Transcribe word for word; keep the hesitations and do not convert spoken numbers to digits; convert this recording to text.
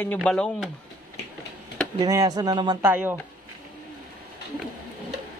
Balong. Linayasan na naman tayo.